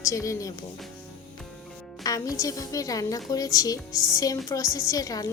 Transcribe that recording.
চেড়ে নেব। আমি যেভাবে রান্না করেছি সেম প্রসেসে রান্না।